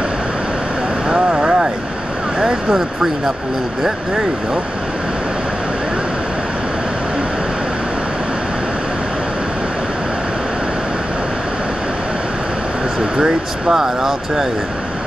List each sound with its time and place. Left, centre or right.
1.0 s vehicle: centre
2.4 s speech: centre
13.2 s speech: centre